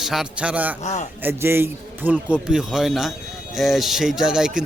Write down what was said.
সার ছাড়া যেই ফুলকপি হয় না, সেই জায়গায় কিন্তু।